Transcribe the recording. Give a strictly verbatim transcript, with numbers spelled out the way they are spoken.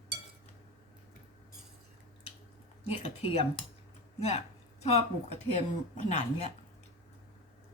นี่กระเทียม เนี่ย ชอบปลูกกระเทียมขนาดเนี้ย